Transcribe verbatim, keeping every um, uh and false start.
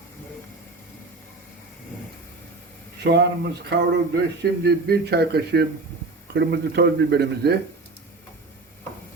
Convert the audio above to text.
Soğanımız kavruldu. Şimdi bir çay kaşığı kırmızı toz biberimizi,